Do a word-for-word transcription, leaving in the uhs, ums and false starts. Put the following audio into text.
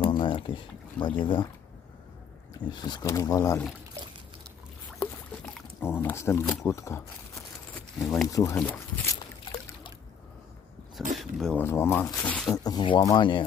Jakieś badziewia i wszystko wywalali. O, następna kłódka z łańcuchem. Coś było złamane, włamanie.